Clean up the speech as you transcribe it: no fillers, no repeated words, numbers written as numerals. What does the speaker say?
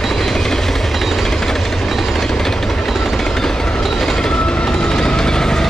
(no speech)